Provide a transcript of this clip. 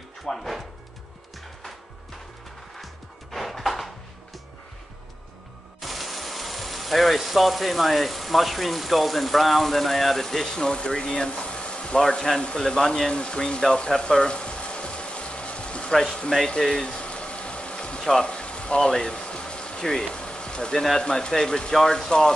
20. I already saute my mushrooms golden brown, then I add additional ingredients, large handful of onions, green bell pepper, fresh tomatoes, and chopped olives to it. I then add my favorite jarred sauce.